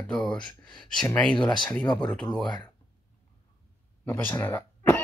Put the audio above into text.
Tos. Se me ha ido la saliva por otro lugar. No pasa nada.